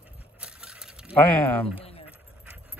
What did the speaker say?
Bam!